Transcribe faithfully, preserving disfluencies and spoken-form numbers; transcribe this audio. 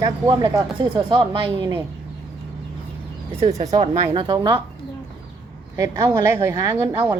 จักความแล้วก็ซื้อเสื้อซ้อนใหม่นี่ ไปซื้อเสื้อซ้อนใหม่เนาะทองเนาะ เฮ็ดเอาอะไรเฮยหาเงินเอา.